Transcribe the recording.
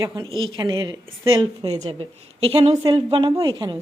যখন এইখানের সেলফ হয়ে যাবে, এখানেও সেলফ বানাবো, এখানেও।